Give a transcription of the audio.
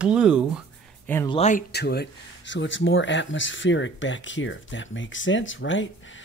blue and light to it, so it's more atmospheric back here, if that makes sense, right?